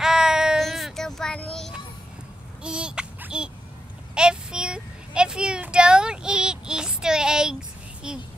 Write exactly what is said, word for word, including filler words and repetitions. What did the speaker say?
Um, Easter Bunny. Eat, eat. If you if you don't eat Easter eggs, you.